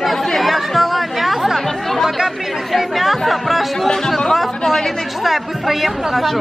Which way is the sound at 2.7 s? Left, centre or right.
Centre.